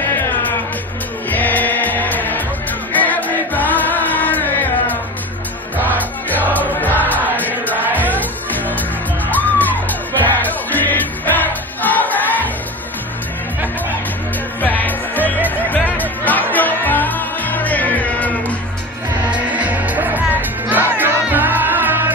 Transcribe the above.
Yeah, everybody, rock your body right. Back streets back, all right. Back streets back, rock your body. Rock your body.